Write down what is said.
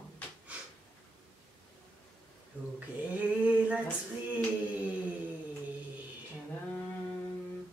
Okay, let's see. Ta-da.